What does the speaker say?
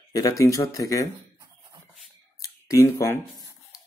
এটা 300 থেকে 3 কম।